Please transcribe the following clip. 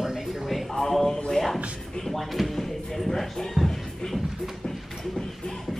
Make your way all the way up. 180 face the other direction.